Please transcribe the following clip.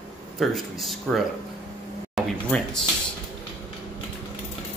First we scrub. Now we rinse.